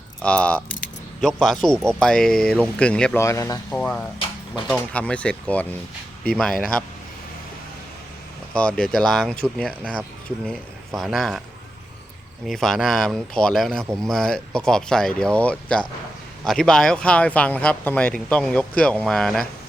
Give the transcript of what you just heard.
ยกฝาสูบออกไปลงกลึงเรียบร้อยแล้วนะ เพราะว่ามันต้องทำให้เสร็จก่อนปีใหม่นะครับ แล้วก็เดี๋ยวจะล้างชุดนี้นะครับ ชุดนี้ฝาหน้า อันนี้ฝาหน้ามันถอดแล้วนะ ผมมาประกอบใส่เดี๋ยวจะ อธิบายคร่าวๆให้ฟังนะครับทำไมถึงต้องยกเครื่องออกมานะ